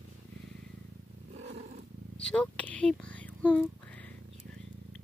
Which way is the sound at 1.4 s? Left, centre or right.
Right.